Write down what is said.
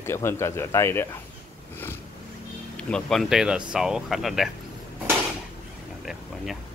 Kiệm hơn cả rửa tay đấy ạ. Một con TR6 khá là đẹp. Đẹp quá nhá.